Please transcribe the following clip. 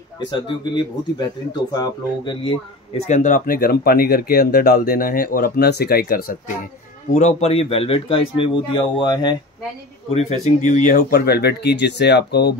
ये सर्दियों के लिए बहुत ही बेहतरीन तोहफा है आप लोगों के लिए। इसके अंदर आपने गर्म पानी करके अंदर डाल देना है और अपना सिकाई कर सकते हैं। पूरा ऊपर ये वेलवेट का इसमें वो दिया हुआ है, पूरी फेसिंग दी हुई है ऊपर वेलवेट की, जिससे आपका वो।